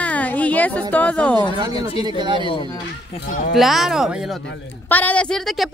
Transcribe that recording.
Y eso es todo. Alguien nos tiene que dar el Claro. Para decirte que.